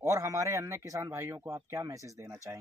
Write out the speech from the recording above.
और हमारे अन्य किसान भाइयों को आप क्या मैसेज देना चाहेंगे?